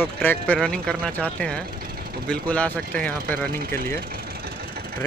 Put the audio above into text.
लोग ट्रैक पे रनिंग करना चाहते हैं वो बिल्कुल आ सकते हैं यहाँ पे रनिंग के लिए।